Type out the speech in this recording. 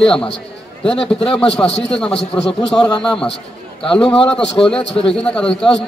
Μας. Δεν επιτρέπουμε στους φασίστες να μας εκπροσωπούν στα όργανά μας. Καλούμε όλα τα σχολεία της περιοχής να καταδικάζουν.